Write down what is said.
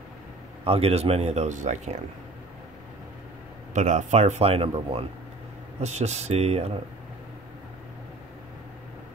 I'll get as many of those as I can. But Firefly number 1. Let's just see. I don't.